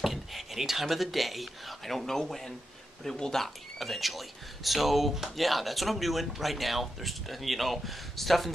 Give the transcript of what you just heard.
Any time of the day. I don't know when, but it will die eventually. So, yeah, that's what I'm doing right now. There's, you know, stuff.